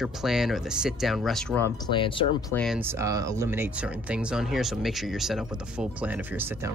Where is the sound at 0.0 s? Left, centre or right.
Centre.